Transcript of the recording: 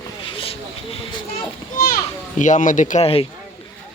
यामध्ये काय आहे?